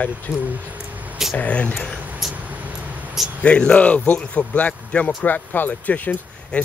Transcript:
Attitudes, and they love voting for black Democrat politicians. And